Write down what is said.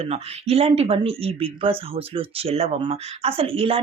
ఇలాంటివన్నీ ఈ big boss హౌస్లో చెల్లవమ్మ. అసలు.